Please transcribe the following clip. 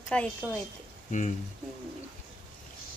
ఇంకా ఎక్కువైంది.